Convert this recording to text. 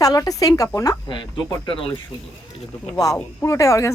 সালোয়ারটা সেম কাপড় না? হ্যাঁ, দোপাট্টাটা অনেক সুন্দর। এই যে দোপাট্টা। ওয়াও, পুরোটাই।